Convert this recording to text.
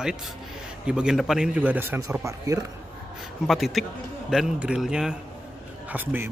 Lights. Di bagian depan ini juga ada sensor parkir 4 titik dan grillnya khas BMW.